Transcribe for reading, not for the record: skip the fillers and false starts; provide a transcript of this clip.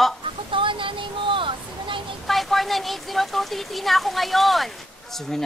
Ako to, nanay mo. 0985498023 na ako ngayon.